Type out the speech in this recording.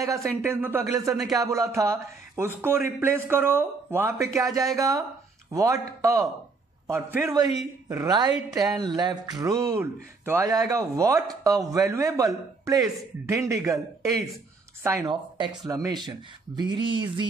आएगा सेंटेंस में, तो अगले सर ने क्या बोला था, उसको रिप्लेस करो, वहां पे क्या जाएगा, what a, और फिर वही right and left rule, तो आ जाएगा what a valuable place Dindigul is, sign of exclamation. Very easy.